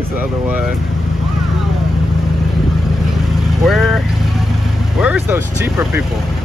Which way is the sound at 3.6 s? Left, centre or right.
Centre.